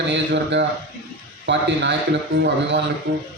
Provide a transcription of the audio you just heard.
నియోజకవర్గ పార్టీ నాయకులకు, అభిమానులకు.